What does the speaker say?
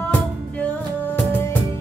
Đời.